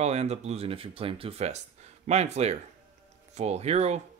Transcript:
Probably end up losing if you play him too fast. Mindflayer, full hero.